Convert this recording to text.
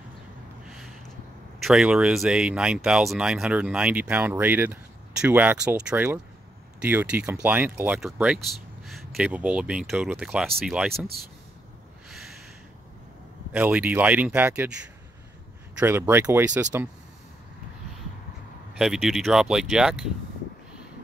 Trailer is a 9,990 pound rated 2-axle trailer, DOT compliant, electric brakes, capable of being towed with a Class C license. LED lighting package, trailer breakaway system, heavy duty drop leg jack.